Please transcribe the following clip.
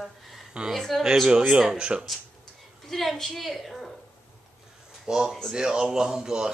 Ekrana Eybi yox, yox, uşaq. Bilirəm ki, Bax, deyə Allahın duası.